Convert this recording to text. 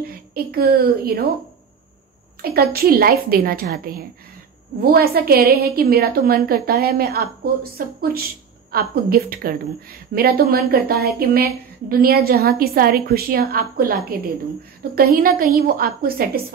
एक अच्छी लाइफ देना चाहते हैं। वो ऐसा कह रहे हैं कि मेरा तो मन करता है मैं आपको सब कुछ आपको गिफ्ट कर दूं, मेरा तो मन करता है कि मैं दुनिया जहां की सारी खुशियां आपको लाके दे दूं। तो कहीं ना कहीं वो आपको सेटिस्फाई।